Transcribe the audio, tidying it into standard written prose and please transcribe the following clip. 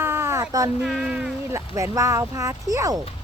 ตอนนี้แหวนวาวพาเที่ยว